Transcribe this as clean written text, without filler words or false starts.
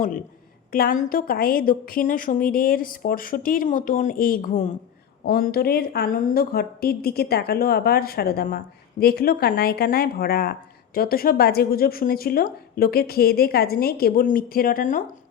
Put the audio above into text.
ক্লান্ত কায়ে দক্ষিণ সমীরের স্পর্শটির মতন এই ঘুম। অন্তরের আনন্দ ঘরটির দিকে তাকালো আবার সারদামা। দেখল কানায় কানায় ভরা। যত সব বাজে গুজব শুনেছিল, লোকের খেয়ে দেয়ে কাজ নেই, কেবল মিথ্যে রটানো।